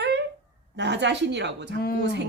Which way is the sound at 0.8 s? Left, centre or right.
Right.